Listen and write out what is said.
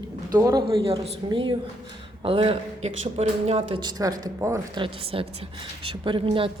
Дорого, я розумію. Але якщо порівняти четвертий поверх, третя секція, що порівняти.